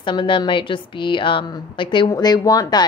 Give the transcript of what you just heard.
Some of them might just be like they want that.